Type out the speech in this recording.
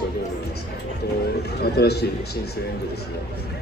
どう思いますか？新しい新生エンゼルスが。